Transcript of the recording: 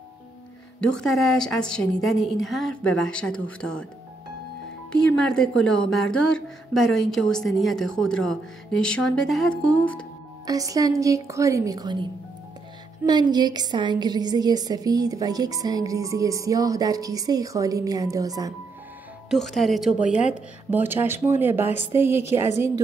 دخترش از شنیدن این حرف به وحشت افتاد. پیرمرد کلاهبردار برای اینکه حسن نیت خود را نشان بدهد گفت: اصلاً یک کاری می‌کنیم. من یک سنگ ریزه سفید و یک سنگ ریزه سیاه در کیسه خالی می‌اندازم. دختر تو باید با چشمان بسته یکی از این